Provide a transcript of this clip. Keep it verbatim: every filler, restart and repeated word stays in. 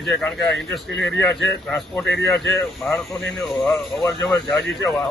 છે, કારણ કે આ ઇન્ડસ્ટ્રીયલ એરિયા છે, ટ્રાન્સપોર્ટ એરિયા છે, માણસોની અવર જવર જાજી છે.